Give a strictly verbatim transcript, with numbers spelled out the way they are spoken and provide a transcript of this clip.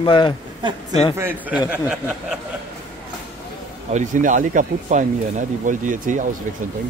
Zehn Fans. Aber die sind ja alle kaputt bei mir, ne? Die wollte ich jetzt eh auswechseln. Bringt